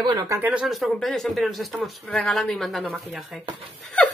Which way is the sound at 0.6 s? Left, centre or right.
Centre.